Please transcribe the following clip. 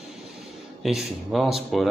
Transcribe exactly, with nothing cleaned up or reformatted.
Enfim, vamos por.